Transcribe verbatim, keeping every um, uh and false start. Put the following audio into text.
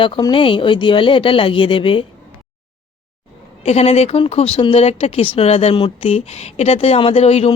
রকম নেই, ওই দেওয়ালে এটা লাগিয়ে দেবে। এখানে দেখুন খুব সুন্দর একটা কৃষ্ণ রাধার মূর্তি। এটাতে আমাদের ওই রুম।